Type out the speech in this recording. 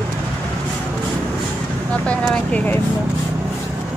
Apa yang nak bangkit kat ilmu?